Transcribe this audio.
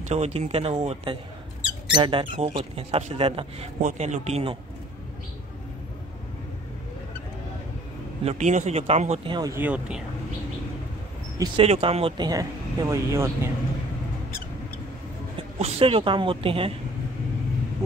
जो जिनका ना वो होता है ज़्यादा डरपोक होते हैं सबसे ज़्यादा, वो होते हैं लुटीनो। लुटीनो से जो काम होते हैं वो ये होते हैं, इससे जो काम होते हैं वो ये होते हैं, उससे जो काम होते हैं।